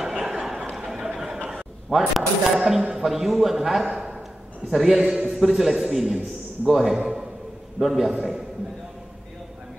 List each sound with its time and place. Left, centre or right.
0.0 s a sound: centre
1.5 s a man's voice: centre
8.1 s a man's voice: centre